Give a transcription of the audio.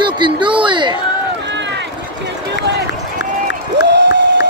You can do it!